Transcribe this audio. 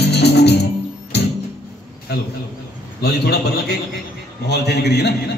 ہیلو، لو جی، تھوڑا بدل کے ماحول چینج کریے نا۔